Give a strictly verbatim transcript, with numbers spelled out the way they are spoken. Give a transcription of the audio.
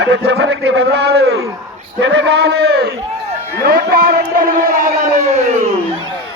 అటు చివరికి వెళ్ళాలి, తిరగాలి, నూట రెండు అడుగులు లాగాలి.